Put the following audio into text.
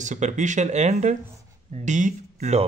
Superficial and deep lobe.